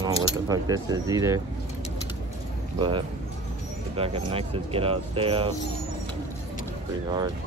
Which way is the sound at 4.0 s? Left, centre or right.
Centre.